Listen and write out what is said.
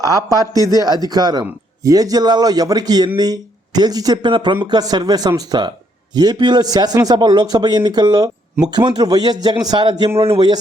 ఆ పార్టీదే అధికారం. ఏ జిల్లాలో ఎవరికి ఎన్ని తేల్చి చెప్పిన ప్రముఖ సర్వే సంస్థ. ఏపీలో శాసనసభ, లోక్సభ ఎన్నికల్లో ముఖ్యమంత్రి వైఎస్ జగన్ సారథ్యంలోని వైఎస్.